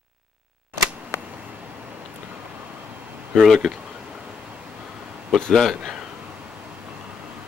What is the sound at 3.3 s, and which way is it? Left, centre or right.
Speech, centre.